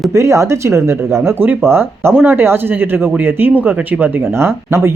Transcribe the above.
பெரிய அதிர்ச்சியில் இருந்துட்டு இருக்காங்க. குறிப்பா தமிழ்நாட்டை ஆட்சி செஞ்சுட்டு இருக்கக்கூடிய திமுக கட்சி பாத்தீங்கன்னா நம்ம